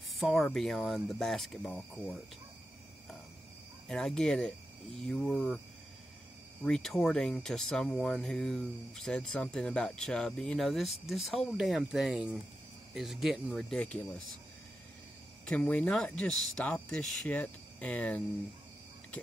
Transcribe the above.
Far beyond the basketball court. And I get it. You were retorting to someone who said something about Chubb. You know, this whole damn thing is getting ridiculous. Can we not just stop this shit? And